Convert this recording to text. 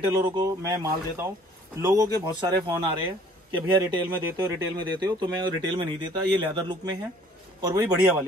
रिटेलरों को मैं माल देता हूँ। लोगों के बहुत सारे फोन आ रहे हैं कि भैया रिटेल में देते हो, रिटेल में देते हो, तो मैं रिटेल में नहीं देता। ये लेदर लुक में है और वही बढ़िया वाली।